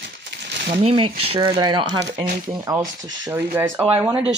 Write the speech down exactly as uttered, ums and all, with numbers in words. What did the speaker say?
Let me make sure that I don't have anything else to show you guys. Oh, I wanted to